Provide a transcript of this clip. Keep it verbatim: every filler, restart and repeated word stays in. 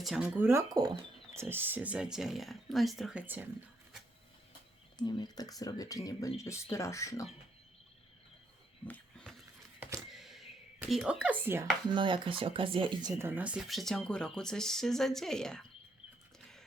Ciągu roku coś się zadzieje. No jest trochę ciemno. Nie wiem, jak tak zrobię, czy nie będzie straszno. Nie. I okazja. No jakaś okazja idzie do nas i w przeciągu roku coś się zadzieje.